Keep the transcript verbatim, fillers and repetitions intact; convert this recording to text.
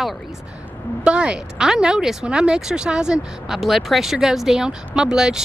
But I notice when I'm exercising, my blood pressure goes down, my blood